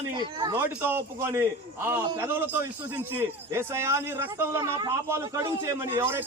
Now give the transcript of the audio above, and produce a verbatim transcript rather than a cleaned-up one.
నోటితో ఒప్పుకొని, ఆ పెదవులతో విశ్వసించి, ఏసయ్యా, నీ రక్తంలో నా పాపాలు కడుగు చేయమని ఎవరైతే.